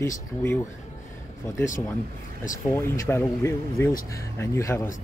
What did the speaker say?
This wheel for this one is 4-inch bevel wheels, and you have a